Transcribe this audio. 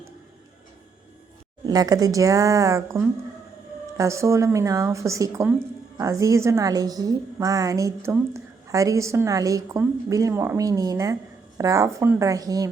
லகத் ஜாஅக்கும் ரசூலும் மின் அன்ஃபுசிக்கும் அஸீஸுன் அலைஹி மா அனித்தும் ஹரீஸுன் அலைக்கும் பில் முஃமினீன ரஊஃபுன் ரஹீம்.